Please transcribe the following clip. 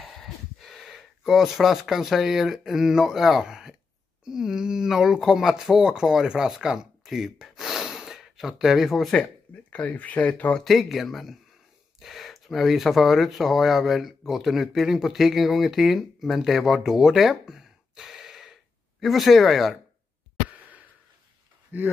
Gasflaskan säger 0,2 kvar i flaskan typ. Så att vi får väl se. Vi kan i och för sig ta tiggen, men som jag visade förut så har jag väl gått en utbildning på TIG en gång i tiden. Men det var då det. Vi får se hur jag gör.